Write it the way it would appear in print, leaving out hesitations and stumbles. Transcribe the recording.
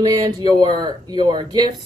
Land your gifts.